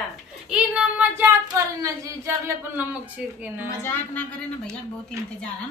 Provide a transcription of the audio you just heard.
ई ना मजाक करे ना जी, जरले पर नमक छिड़के ना। मजाक ना करे ना भैया, बहुत इंतजार है।